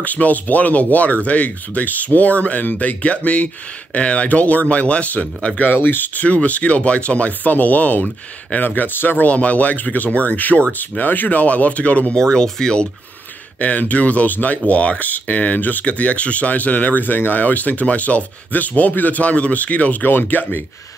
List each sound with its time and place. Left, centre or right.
0.0 s speech: left
9.3 s speech: left
12.2 s speech: centre
13.6 s speech: left